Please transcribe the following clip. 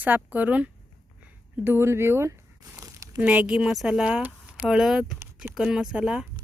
साफ करून धुवून बिवून मॅगी मसाला, हळद, चिकन मसाला.